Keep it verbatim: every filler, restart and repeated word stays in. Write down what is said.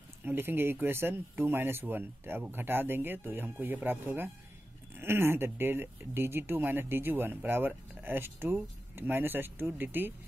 लिखेंगे equation two minus one तो अब घटा देंगे तो ये हमको ये प्राप्त होगा तो del D G two minus D G one बराबर S two minus S two D T।